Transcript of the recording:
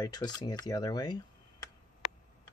By twisting it the other way.